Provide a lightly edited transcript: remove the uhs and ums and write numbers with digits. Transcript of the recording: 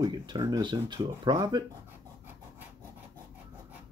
We could turn this into a profit.